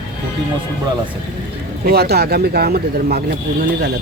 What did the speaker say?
कोटी महसूल बुडाला असेल. हो, आता आगामी काळामध्ये जर मागण्या पूर्ण नाही झाल्या.